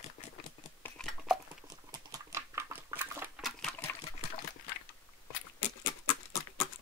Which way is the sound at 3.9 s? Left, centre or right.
Left.